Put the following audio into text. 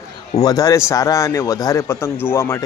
વધારે સારા અને વધારે પતંગ જોવા માટે.